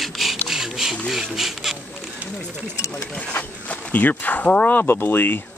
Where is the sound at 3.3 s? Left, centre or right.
Left.